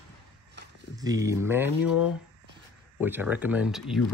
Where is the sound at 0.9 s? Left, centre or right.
Centre.